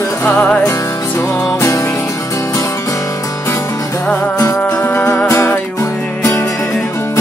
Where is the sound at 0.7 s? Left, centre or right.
Left.